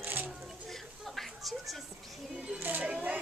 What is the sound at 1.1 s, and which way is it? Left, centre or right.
Music, centre.